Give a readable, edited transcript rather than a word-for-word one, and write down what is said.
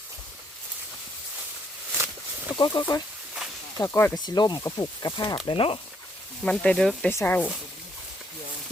ก้อยก้อยก้อย ถ้าก้อยก็สิล่มกระปุกกระภาพเลยเนาะ มันแต่เด็กแต่เช้า